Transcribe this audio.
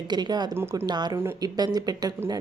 దగ్గరగా అదుముకున్న ఆరును ఇబ్బంది పెట్టకుండా.